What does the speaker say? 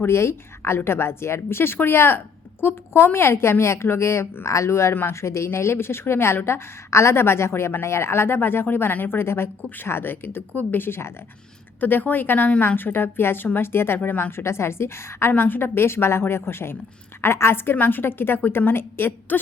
করিয়াই আলুটা বাজি। আর বিশেষ করিয়া খুব কমই আর কি আমি একলগে আলু আর মাংস দেই, নাইলে বিশেষ করে আমি আলুটা আলাদা বাজা করিয়া বানাই। আর আলাদা বাজা করে বানানোর পরে দেখা খুব স্বাদ হয়, কিন্তু খুব বেশি স্বাদ হয়। তো দেখো এখানে আমি মাংসটা পেঁয়াজ সম্বাস দিয়ে তারপরে মাংসটা ছাড়ছি, আর মাংসটা বেশ বালা করিয়া খসাইম। আর আজকের মাংসটা কিতা কইতাম, মানে এত।